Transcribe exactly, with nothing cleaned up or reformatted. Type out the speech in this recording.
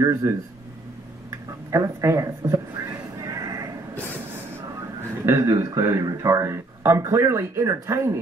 Yours is. I'm a spaz. This dude is clearly retarded. I'm clearly entertaining.